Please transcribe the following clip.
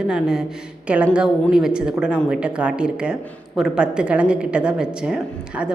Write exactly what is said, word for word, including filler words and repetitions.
நான் கிழங்கா ஊனி வச்சதை கூட நான் உங்கள்கிட்ட காட்டியிருக்கேன். ஒரு பத்து கிழங்கு கிட்ட தான் வச்சேன். அதை.